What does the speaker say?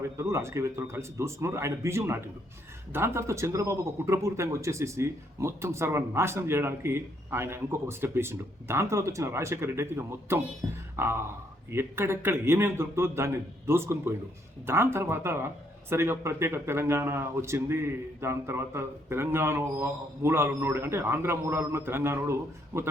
రాజకీయవేత్తలు కలిసి దోసుకున్నారు. ఆయన బీజం నాటిండు. దాని తర్వాత చంద్రబాబు ఒక కుట్రపూరితంగా వచ్చేసేసి మొత్తం సర్వనాశనం చేయడానికి ఆయన ఇంకొక స్టెప్ వేసిండు. దాని తర్వాత వచ్చిన రాజశేఖర రెడ్డి అయితే ఇక మొత్తం ఎక్కడెక్కడ ఏమేమి దొరుకుతుందో దాన్ని దోసుకొని పోయిండు. దాని తర్వాత సరిగా ప్రత్యేక తెలంగాణ వచ్చింది. దాని తర్వాత తెలంగాణ మూలాలు ఉన్నోడు, అంటే ఆంధ్ర మూలాలు ఉన్న తెలంగాణోడు మొత్తం.